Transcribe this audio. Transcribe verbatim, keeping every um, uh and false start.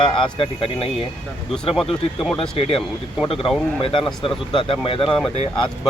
आज त्या ठिकाणी नाही आहे. दुसरं महत्त्वाचं, इतकं मोठं स्टेडियम, म्हणजे इतकं मोठं ग्राउंड, मैदान असताना सुद्धा त्या मैदानामध्ये आज.